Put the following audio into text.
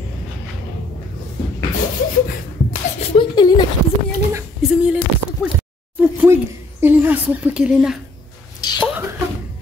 Wi, Elena, mezanmi, Elena, mezanmi, Elena, son prank. Son prank, Elena, son prank, Elena. Oh!